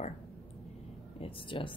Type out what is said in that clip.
It's just